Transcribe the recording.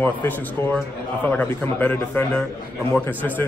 More efficient scorer. I felt like I become a better defender, a more consistent.